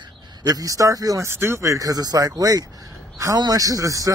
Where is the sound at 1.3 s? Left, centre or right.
Right.